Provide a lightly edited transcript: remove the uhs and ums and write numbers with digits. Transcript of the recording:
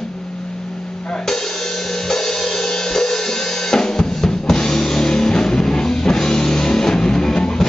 All right.